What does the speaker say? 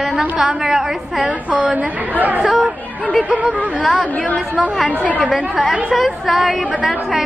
Ng camera or cellphone. So, hindi ko ma-vlog yung mismong handshake event. So, I'm so sorry, but I'll try.